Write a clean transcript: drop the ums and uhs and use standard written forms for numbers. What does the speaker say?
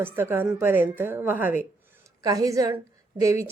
मस्तकांपर्यंत व्हावे. काही जण देवीच्या.